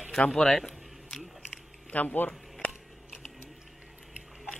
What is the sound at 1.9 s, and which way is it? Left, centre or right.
Speech, left.